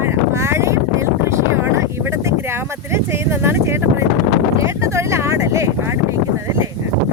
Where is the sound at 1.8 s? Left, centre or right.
Right.